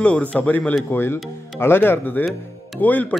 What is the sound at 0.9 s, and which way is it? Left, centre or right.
Speech, left.